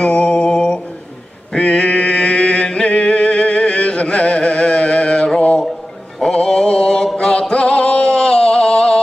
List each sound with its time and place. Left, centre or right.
0.0 s mantra: left
0.5 s mantra: left
1.5 s a sound: left
6.2 s mantra: centre
7.2 s music: left